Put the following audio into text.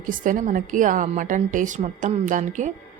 ఉడికిస్తేనే మనకి ఆ mutton taste మొత్తం దానికి.